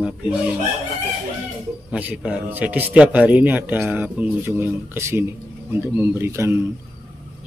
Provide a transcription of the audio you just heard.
Bunga yang masih baru. Jadi setiap hari ini ada pengunjung yang kesini untuk memberikan.